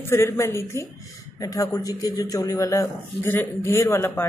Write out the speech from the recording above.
Frill में ली थी ठाकुर जी के जो चोली वाला घेर वाला पार्ट।